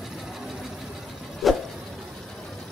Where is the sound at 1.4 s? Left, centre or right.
Centre.